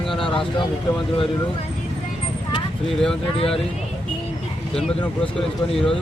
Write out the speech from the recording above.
తెలంగాణ రాష్ట్ర ముఖ్యమంత్రి వర్యులు శ్రీ రేవంత్ రెడ్డి గారి జన్మదినం పురస్కరించుకొని ఈరోజు.